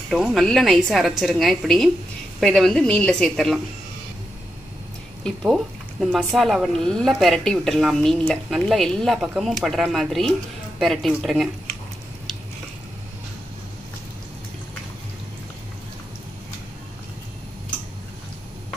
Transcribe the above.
நல்லா நைஸாக அரைச்சிருங்க இப்படி. இப்போ இதை வந்து மீனில் சேர்த்துடலாம். இப்போது இந்த மசாலாவை நல்லா பெரட்டி விட்டுடலாம். மீனில் நல்லா எல்லா பக்கமும் படுற மாதிரி பெரட்டி விட்டுருங்க.